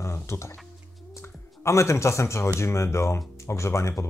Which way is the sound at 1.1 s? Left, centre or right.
Left.